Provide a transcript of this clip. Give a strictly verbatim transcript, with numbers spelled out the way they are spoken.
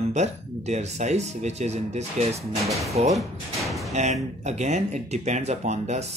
Number, their size, which is in this case number four, and again it depends upon the